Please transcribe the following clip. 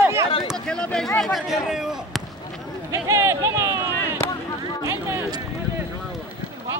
खेलो।